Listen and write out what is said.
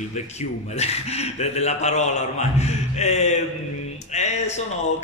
Il vecchiume della parola ormai. E sono